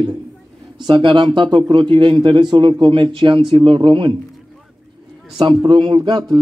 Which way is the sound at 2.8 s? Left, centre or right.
Right.